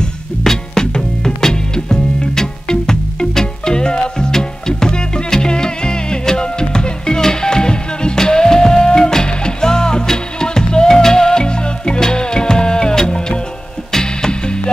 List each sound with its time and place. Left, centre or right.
0.4 s music: centre
11.4 s music: left